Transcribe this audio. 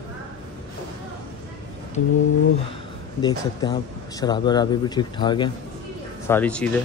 तो देख सकते हैं आप, शराबे वराबे भी ठीक ठाक हैं, सारी चीज़ें।